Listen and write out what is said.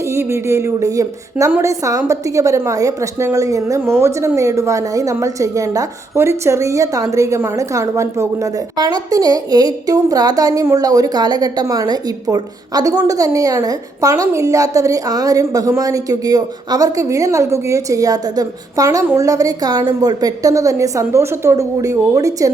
ഈ വീഡിയോയിലൂടെയും നമ്മുടെ സാമ്പത്തികപരമായ പ്രശ്നങ്ങളിൽ നിന്ന് മോചനം നേടുവാനായി നമ്മൾ ചെയ്യേണ്ട ഒരു ചെറിയ താന്ത്രികമാണ് കാണുവാൻ പോകുന്നത്. പണത്തിന് ഏറ്റവും പ്രാധാന്യമുള്ള ഒരു കാലഘട്ടമാണ് ഇപ്പോൾ. അതുകൊണ്ട് തന്നെയാണ് പണം ഇല്ലാത്തവരെ ആരും ബഹുമാനിക്കുകയോ അവർക്ക് വില നൽകുകയോ ചെയ്യാത്തതും. പണം ഉള്ളവരെ കാണുമ്പോൾ പെട്ടെന്ന് തന്നെ സന്തോഷത്തോടു കൂടി ഓടിച്ചെന്ന്.